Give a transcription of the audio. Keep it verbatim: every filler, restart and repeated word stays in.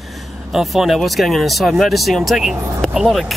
I'll find out what's going on inside. I'm noticing I'm taking a lot of